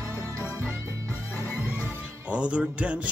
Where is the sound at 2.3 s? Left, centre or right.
Centre.